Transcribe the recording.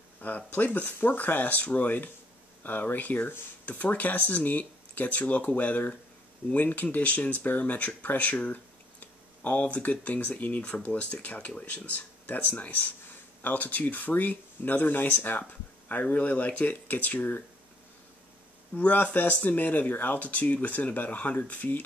Played with ForecastRoid right here. The forecast is neat. Gets your local weather, wind conditions, barometric pressure, all of the good things that you need for ballistic calculations. That's nice. Altitude Free, another nice app. I really liked it. Gets your rough estimate of your altitude within about 100 feet.